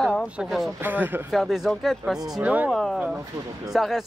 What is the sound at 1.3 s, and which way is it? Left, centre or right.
Speech, centre.